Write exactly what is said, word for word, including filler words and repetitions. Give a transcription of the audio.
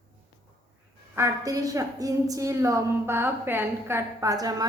আটত্রিশ ইঞ্চি লম্বা প্যান্ট কাট পাজামা।